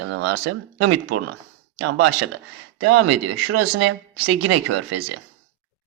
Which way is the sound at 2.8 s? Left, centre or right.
Right.